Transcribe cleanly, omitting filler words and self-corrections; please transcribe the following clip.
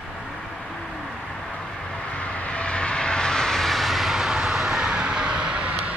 (no speech)